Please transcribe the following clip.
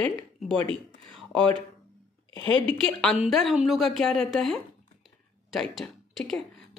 And body. और head के अंदर हम लोग का क्या रहता है? टाइटल, ठीक है। तो।